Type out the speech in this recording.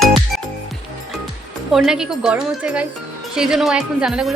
ওর নাকি খুব গরম হচ্ছে গাইস, সেই জন্য ও এখন জানালাগুলো।